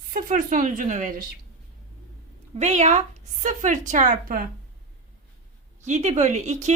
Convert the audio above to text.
0 sonucunu verir. Veya 0 çarpı 7 bölü 2.